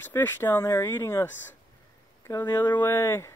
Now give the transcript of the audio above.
There's fish down there eating us. Go the other way.